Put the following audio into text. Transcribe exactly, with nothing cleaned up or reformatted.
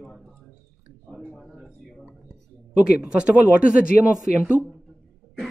Okay, first of all, what is the G M of M two?